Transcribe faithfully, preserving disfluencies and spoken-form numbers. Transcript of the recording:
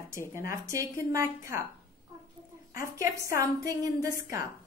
I've taken, I've taken my cup. I've kept something in this cup.